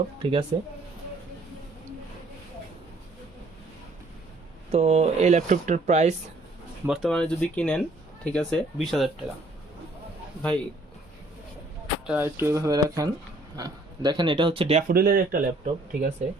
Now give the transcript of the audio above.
ঠিক আছে। তো এই ল্যাপটপটার প্রাইস বর্তমানে যদি কিনেন, ঠিক আছে, 20,000 টাকা। ভাই এটা একটু এভাবে রাখেন, হ্যাঁ দেখেন, এটা হচ্ছে ড্যাফোডিলের একটা ল্যাপটপ, ঠিক আছে।